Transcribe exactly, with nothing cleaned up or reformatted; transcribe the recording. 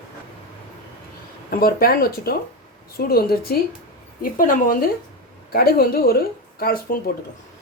நம்ம ஒரு பேன் வச்சுட்டோம், சூடு வந்துருச்சு. இப்போ நம்ம வந்து கடுகு வந்து ஒரு கால் ஸ்பூன் போட்டுக்கலாம்.